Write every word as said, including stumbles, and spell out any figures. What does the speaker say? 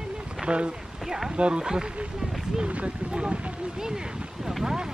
Bij, daar route. Als ik niet laat zien, dan mag ik niet binnen.